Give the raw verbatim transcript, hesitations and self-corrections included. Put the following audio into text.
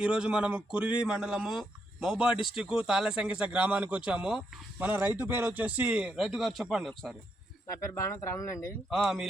ఈరోజు మనం కురవి మండలము, మహబూబాబాద్ డిస్టిక్, తాళ్ళసంగిస గ్రామానికి వచ్చాము. మన రైతు పేరు వచ్చేసి, రైతు గారు చెప్పండి ఒకసారి. నా పేరు బాణత్ రాములండి. ఆ, మీరు.